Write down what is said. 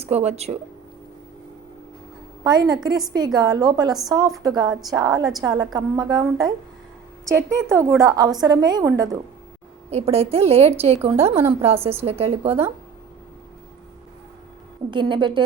చేసుకోవచ్చు. పైన క్రిస్పీగా, లోపల సాఫ్ట్గా, చాలా చాలా కమ్మగా ఉంటాయి. చట్నీతో కూడా అవసరమే ఉండదు. ఇప్పుడైతే లేట్ చేయకుండా మనం ప్రాసెస్లోకి వెళ్ళిపోదాం. గిన్నె పెట్టే.